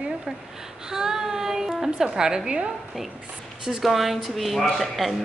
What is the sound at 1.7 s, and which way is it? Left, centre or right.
Speech, centre.